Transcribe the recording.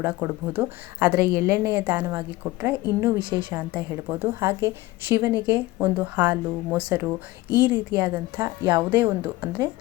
ಕೊಡ್ಬೋದು. ಆದರೆ ಎಳ್ಳೆಣ್ಣೆಯ ದಾನವಾಗಿ ಕೊಟ್ಟರೆ ಇನ್ನೂ ವಿಶೇಷ ಅಂತ ಹೇಳ್ಬೋದು. ಹಾಗೆ ಶಿವನಿಗೆ ಒಂದು ಹಾಲು, ಮೊಸರು ಈ ರೀತಿಯಾದಂಥ ಯಾವುದೇ ಒಂದು ಅಂದರೆ.